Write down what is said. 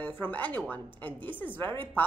from anyone. And this is very powerful.